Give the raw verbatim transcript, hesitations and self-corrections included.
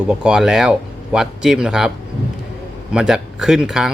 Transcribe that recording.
อุปกรณ์แล้ววัดจิ้มนะครับ มันจะขึ้นค้าง